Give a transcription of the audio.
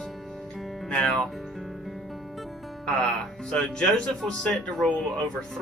Now, so Joseph was set to rule over